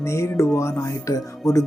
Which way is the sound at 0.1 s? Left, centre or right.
Left.